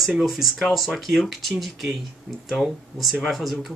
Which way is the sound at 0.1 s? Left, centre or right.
Centre.